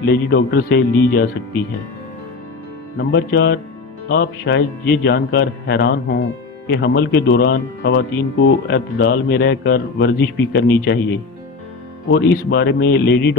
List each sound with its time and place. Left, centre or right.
0.0 s speech: left
3.0 s speech: left
12.1 s speech: left